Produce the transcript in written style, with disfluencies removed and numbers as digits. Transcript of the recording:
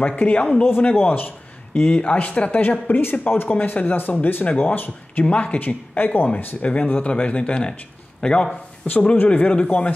Vai criar um novo negócio. E a estratégia principal de comercialização desse negócio, de marketing, é e-commerce, é vendas através da internet. Legal? Eu sou Bruno de Oliveira do E-Commerce.